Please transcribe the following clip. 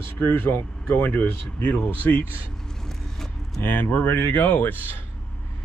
The screws won't go into his beautiful seats. And we're ready to go. It's